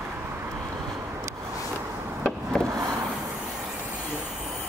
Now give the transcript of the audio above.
(no speech)